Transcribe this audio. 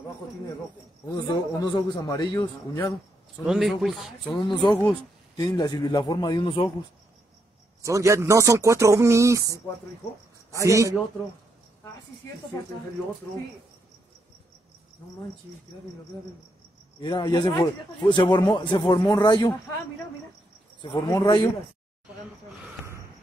Abajo tiene rojo. Unos ojos amarillos, cuñado. Son ¿Dónde, unos ojos, son unos ojos. Tienen la forma de unos ojos. Son ya, no, son cuatro ovnis. ¿Son cuatro, hijo? Ah, Sí. Ya salió otro. Ah, sí, cierto, Sí, cierto, ya salió otro. Sí. No manches, grábenlo, grábenlo. Mira, ya se formó un rayo. Ajá, mira, mira. Se formó un rayo.